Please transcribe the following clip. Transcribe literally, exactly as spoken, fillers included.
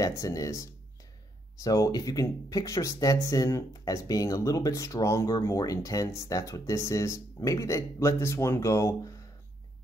Stetson is. So if you can picture Stetson as being a little bit stronger, more intense, that's what this is. Maybe they let this one go.